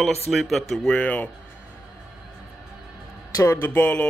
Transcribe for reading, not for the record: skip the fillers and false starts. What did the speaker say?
Fell asleep at the wheel. Turned the ball